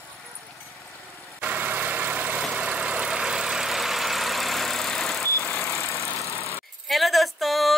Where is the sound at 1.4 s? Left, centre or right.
Right; by 5.2 s centre.